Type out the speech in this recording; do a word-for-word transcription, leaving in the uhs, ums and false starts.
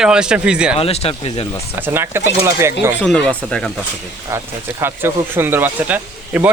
Holstein Friesian. Holstein Friesian বাচ্চা। আচ্ছা, নাকটা তো গোলাপি একদম। খুব সুন্দর বাচ্চা, দেখান দর্শকের। আচ্ছা আচ্ছা, খাচ্ছেও খুব সুন্দর বাচ্চাটা। এর।